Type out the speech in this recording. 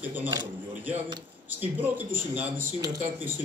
Και τον Άδωνη Γεωργιάδη στην πρώτη του συνάντηση μετά τη.